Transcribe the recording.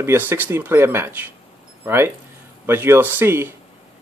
To be a 16-player match, right? But you'll see